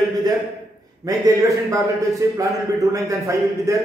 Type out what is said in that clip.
Will be there. Make the elevation parallel to x, plan will be true length and phi will be there.